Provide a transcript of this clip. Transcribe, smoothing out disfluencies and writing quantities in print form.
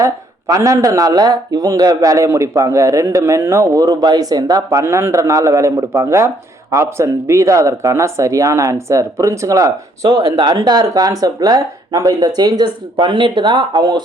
12 நாளில் இவங்க வேலையை முடிப்பாங்க. ரெண்டு மென்னும் ஒரு பாய் சேர்ந்தா 12 நாளில் வேலையை முடிப்பாங்க. ஆப்ஷன் பி தான் அதற்கான சரியான ஆன்சர். புரிஞ்சுங்களா? ஸோ இந்த அண்டார் கான்செப்டில் நம்ம இந்த சேஞ்சஸ் பண்ணிட்டு தான் அவங்க.